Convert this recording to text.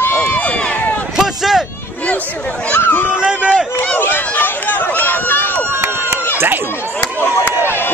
Push it! To the limit! Damn.